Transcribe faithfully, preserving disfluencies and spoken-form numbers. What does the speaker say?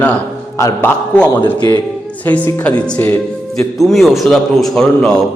না? আর বাক্য আমাদেরকে সেই শিক্ষা দিচ্ছে যে তুমিও সদাপ্রভু শরণ নাও।